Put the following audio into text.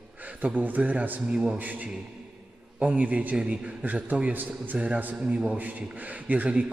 To był wyraz miłości. Oni wiedzieli, że to jest wyraz miłości. Jeżeli